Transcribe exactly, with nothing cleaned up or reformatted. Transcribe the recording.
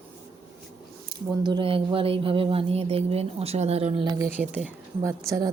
বন্ধুরা, একবার এইভাবে বানিয়ে দেখবেন, অসাধারণ লাগে খেতে। বাচ্চারা।